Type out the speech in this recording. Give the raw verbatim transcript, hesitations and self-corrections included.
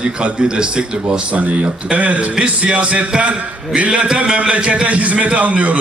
Kalbi destekle bu hastaneyi yaptık. Evet, biz siyasetten millete, memlekete hizmeti anlıyoruz.